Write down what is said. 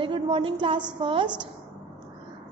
Good morning, class first.